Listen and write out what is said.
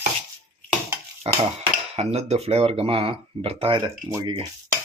ಆಹಾ, ಅನ್ನದ್ದು ಫ್ಲೇವರ್ ಘಮ ಬರ್ತಾ ಇದೆ ಮೂಗಿಗೆ.